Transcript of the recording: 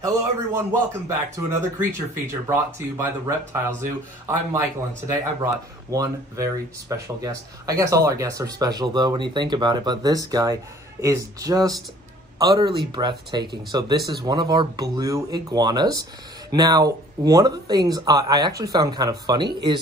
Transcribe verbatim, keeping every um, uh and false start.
Hello everyone, welcome back to another creature feature brought to you by the Reptile Zoo. I'm Michael, and today I brought one very special guest. I guess all our guests are special though when you think about it, but this guy is just utterly breathtaking. So this is one of our blue iguanas. Now, one of the things I actually found kind of funny is